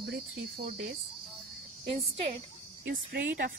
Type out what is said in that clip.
Every 3-4 days. Instead, you spray it after.